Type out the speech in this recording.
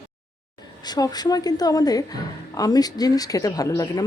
সবসময় কিন্তু আমাদের আমিষ জিনিস খেতে ভালো লাগে না।